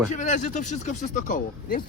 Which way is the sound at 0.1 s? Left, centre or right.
Left.